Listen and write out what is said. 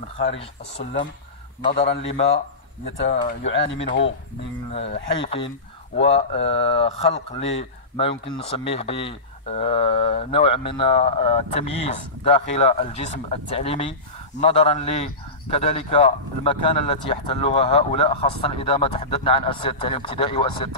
من خارج السلم، نظرا لما يعاني منه من حيف وخلق لما يمكن نسميه بنوع من التمييز داخل الجسم التعليمي، نظرا لكذلك المكانة التي يحتلها هؤلاء، خاصة إذا ما تحدثنا عن أسير التعليم الابتدائي وأسير.